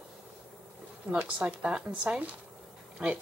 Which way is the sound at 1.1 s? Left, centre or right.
Centre.